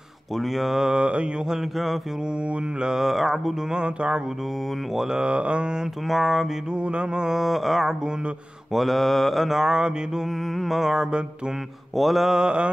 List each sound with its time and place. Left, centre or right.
0.4 s mantra: centre
0.8 s mantra: right
2.8 s mantra: centre
3.7 s mantra: right
6.0 s mantra: centre
6.7 s mantra: right
7.2 s mantra: centre
10.6 s mantra: centre
12.3 s mantra: right